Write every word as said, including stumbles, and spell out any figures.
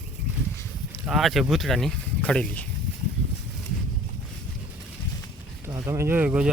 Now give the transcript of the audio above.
તો આ છે ભૂતળાની ખડેલી. તો તમે જોયું.